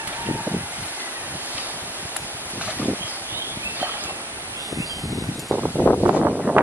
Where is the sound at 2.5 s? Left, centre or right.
Centre.